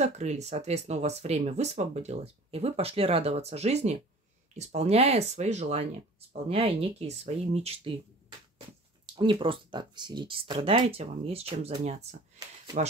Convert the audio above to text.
Закрыли, соответственно, у вас время высвободилось, и вы пошли радоваться жизни, исполняя свои желания, исполняя некие свои мечты. Не просто так вы сидите, страдаете, вам есть чем заняться. Ваш